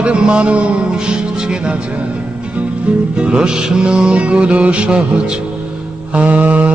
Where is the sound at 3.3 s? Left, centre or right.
Centre.